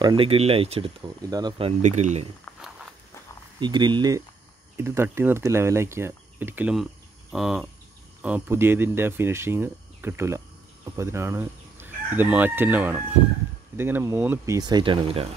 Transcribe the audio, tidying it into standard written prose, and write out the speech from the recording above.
Front grill അയച്ചെടുത്തു. ഇതാണ് front grill. ഈ grill ഇത് തട്ടി നിർത്തി ലെവലാക്കിയാൽ ഒരിക്കലും പുതിയതിന്റെ ഫിനിഷിങ് കിട്ടില്ല. അപ്പോൾ അതിനാണ് ഇത് മാറ്റി തന്നെ വേണം. ഇതിങ്ങനെ 3 പീസായിട്ടാണ് വരിക.